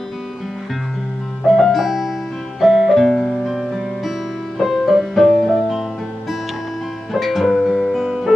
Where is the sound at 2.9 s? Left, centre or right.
Centre.